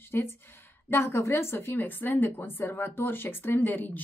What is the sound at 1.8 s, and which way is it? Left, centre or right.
Speech, left.